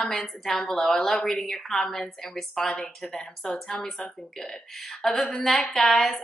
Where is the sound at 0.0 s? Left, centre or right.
Centre.